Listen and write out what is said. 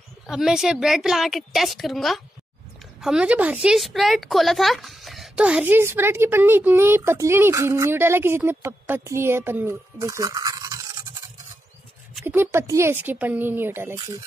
अब मैं इसे ब्रेड पे लगा के टेस्ट करूंगा। हमने जब हर्शी स्प्रेड खोला था तो हर्शी स्प्रेड की पन्नी इतनी पतली नहीं थी, न्यूटेला की जितनी पतली है पन्नी। देखिए कितनी पतली है इसकी पन्नी न्यूटेला की।